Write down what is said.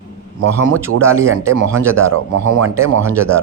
మొహము చూడాలి అంటే మొహంజదారో, మొహం అంటే మొహంజదారో.